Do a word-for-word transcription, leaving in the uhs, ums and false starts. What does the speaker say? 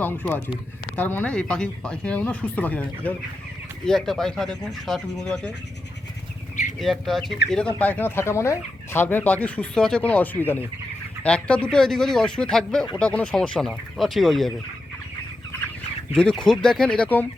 অংশ আছে, তার মানে এই পাখি পায়খানাগুলো সুস্থ পাখি। যেমন এই একটা পায়খানা দেখুন, সাদা টুপির মতো আছে, এই একটা আছে। এরকম পায়খানা থাকা মানে ফার্মের পাখি সুস্থ আছে, কোনো অসুবিধা নেই। একটা দুটো এদিক ওদিক অসুবিধা থাকবে, ওটা কোনো সমস্যা না, ওটা ঠিক হয়ে যাবে। যদি খুব দেখেন এরকম।